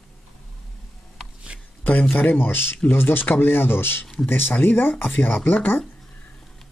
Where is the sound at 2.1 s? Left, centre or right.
Left.